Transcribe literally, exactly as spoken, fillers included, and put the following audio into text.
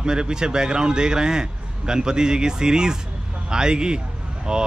मेरे पीछे बैकग्राउंड देख रहे हैं, गणपति जी की सीरीज़ आएगी। और।